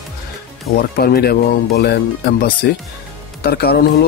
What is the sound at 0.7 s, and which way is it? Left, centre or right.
Speech, left.